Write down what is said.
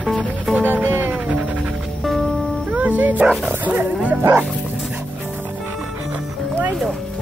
いい子だね。怖いの。